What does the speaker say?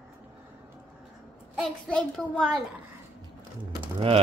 Explain piranha. All right.